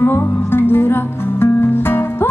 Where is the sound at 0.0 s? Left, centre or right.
Left.